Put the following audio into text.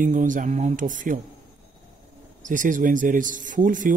On the amount of fuel. This is when there is full fuel.